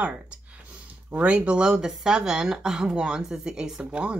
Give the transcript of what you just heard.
Right below the Seven of Wands is the Ace of Wands.